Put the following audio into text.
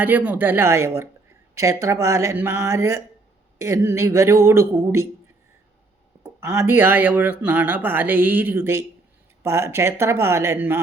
മുതലായവർ, ക്ഷേത്രപാലന്മാർ എന്നിവരോടുകൂടി ആദിയായവർ എന്നാണ് പാലൈരുതേ. ക്ഷേത്രപാലന്മാർ.